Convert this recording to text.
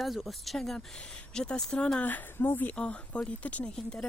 Razu ostrzegam, że ta strona mówi o politycznych interesach.